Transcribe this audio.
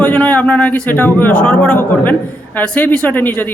প্রয়োজন হয় আপনারা নাকি সেটাও সরবরাহ করবেন, সেই বিষয়টা নিয়ে যদি।